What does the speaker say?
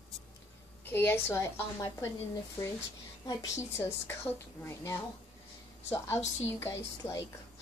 Okay guys, so I put it in the fridge. My pizza's cooking right now. So I'll see you guys like.